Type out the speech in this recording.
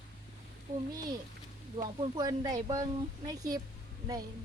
ผู้มีดวงเพื่อนๆได้เบิ่งในคลิปได้